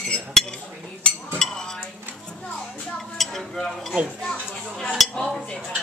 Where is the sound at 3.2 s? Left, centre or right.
Centre.